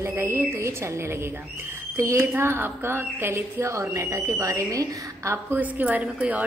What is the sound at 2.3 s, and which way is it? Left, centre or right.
A woman's voice, right.